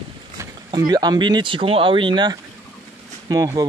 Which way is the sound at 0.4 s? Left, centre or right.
Centre.